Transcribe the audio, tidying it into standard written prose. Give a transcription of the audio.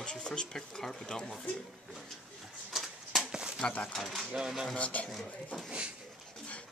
You first pick the card, but don't look at it. Not that card. No, not that card.